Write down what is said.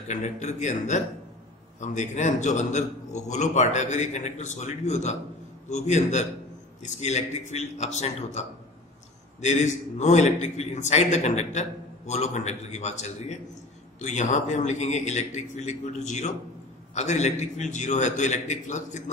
Conductor के अंदर हम देख रहे हैं जो अंदर होलो पार्ट है, अगर ये कंडक्टर सॉलिड भी होता तो भी अंदर इसकी electric field absent होता। There is no electric field inside the conductor, hollow conductor की बात चल रही है। तो यहाँ पे हम लिखेंगे electric field equal to 0। अगर electric field 0 है तो इलेक्ट्रिक फ्लक्स कितना